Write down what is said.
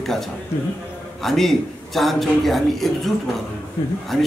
छ। हामी चाहन्छौँ कि हामी एकजुट भएर हामी।